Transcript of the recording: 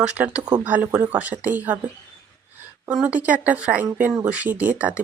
মশলাটা তো খুব ভালো করে কষাতেই হবে। অন্যদিকে একটা ফ্রাইং প্যান বসিয়ে দিয়ে তাতে